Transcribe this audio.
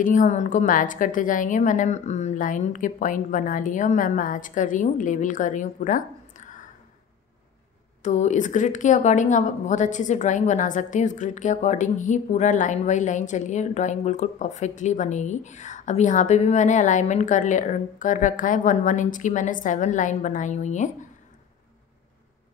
हम उनको मैच करते जाएंगे। मैंने लाइन के पॉइंट बना लिए और मैं मैच कर रही हूँ, लेवल कर रही हूँ पूरा। तो इस ग्रिड के अकॉर्डिंग आप बहुत अच्छे से ड्राइंग बना सकते हैं। इस ग्रिड के अकॉर्डिंग ही पूरा line by line चलिए, ड्राइंग बिल्कुल परफेक्टली बनेगी। अब यहाँ पे भी मैंने अलाइनमेंट कर रखा है। 1-1 इंच की मैंने 7 लाइन बनाई हुई है।